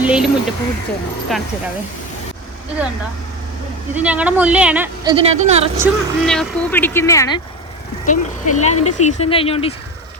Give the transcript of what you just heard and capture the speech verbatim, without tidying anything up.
മുല്ലയിൽ മുല്ലപ്പൂ പിടിച്ചു കാണിച്ചു തരാവേ. ഇത് കണ്ടോ, ഇത് ഞങ്ങളുടെ മുല്ലയാണ്. ഇതിനകത്ത് നിറച്ചും ഉം, പൂ പിടിക്കുന്നതാണ്. ഇപ്പം എല്ലാം അതിന്റെ സീസൺ കഴിഞ്ഞുകൊണ്ട്.